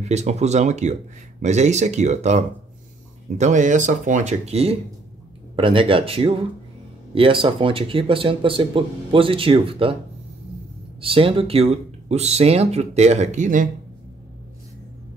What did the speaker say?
Fez confusão aqui, ó. Mas é isso aqui, ó, tá? Então é essa fonte aqui para negativo e essa fonte aqui para ser positivo, tá? Sendo que o centro terra aqui, né?